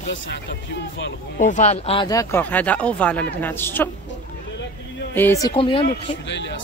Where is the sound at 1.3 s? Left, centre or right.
Left; by 3.8 s centre.